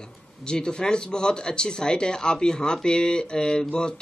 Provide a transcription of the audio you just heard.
जी तो फ्रेंड्स, बहुत अच्छी साइट है। आप यहाँ पे बहुत।